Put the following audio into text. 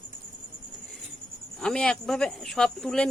আমি একভাবে সব তুলে।